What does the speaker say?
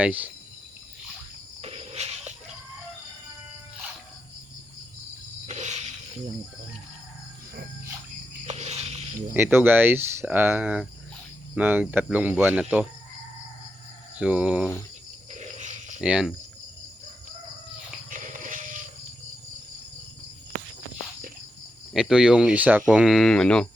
Guys. Ilang taon? Ito guys, magtatlong buwan na to. So, ayan. Ito yung isa kong ano,